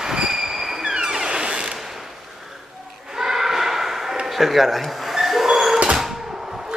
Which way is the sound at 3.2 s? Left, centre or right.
Centre.